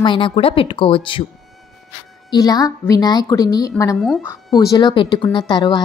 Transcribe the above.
అయినా కూడా పెట్టుకోవచ్చు. ఇలా వినాయకుడిని మనము పూజలో పెట్టుకున్న తర్వాత.